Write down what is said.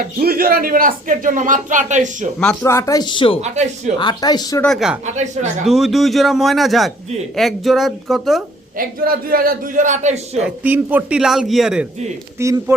দুই জোড়া নিবেন আজকের জন্য মাত্র 2800। মাত্র 2800। 2800। 2800 টাকা। 2800 টাকা। দুই দুই জোড়া ময়না ঝাঁক। জি। এক জোড়া কত? এক জোড়া 2000, দুই জোড়া 2800। তিন পট্টি লাল গিয়ারের। জি। তিন।